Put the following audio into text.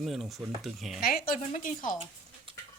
มือน้องฝนตึกแห ไหนเอิญมันไม่กินของ